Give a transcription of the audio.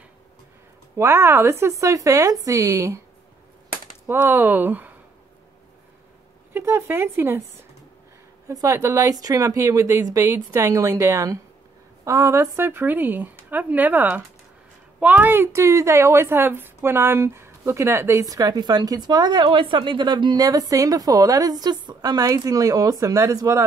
Wow, this is so fancy. Whoa. Look at that fanciness. It's like the lace trim up here with these beads dangling down. Oh, that's so pretty. I've never. Why do they always have, when I'm looking at these Scrappy Fun kits, why are they always something that I've never seen before? That is just amazingly awesome. That is what I